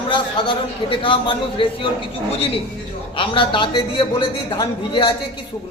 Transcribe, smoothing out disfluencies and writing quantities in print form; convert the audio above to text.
আমরা সাধারণ খেটে খাওয়া মানুষ, রেশিওর কিছু বুঝিনি। আমরা দাঁতে দিয়ে বলে দিই ধান ভিজে আছে কি শুকনো।